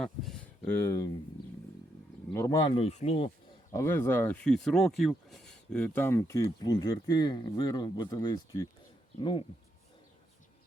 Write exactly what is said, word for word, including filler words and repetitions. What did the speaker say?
Е, нормально йшло, але за шість років е, там чи плунжерки вироботились, чи, ну,